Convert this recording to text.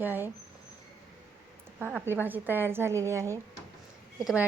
आहे. आपली भाजी तयार झालेली आहे. मी तुम्हाला.